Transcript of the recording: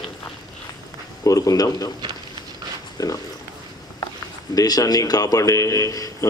కోరుకుందాం. దేశాన్ని కాపాడే.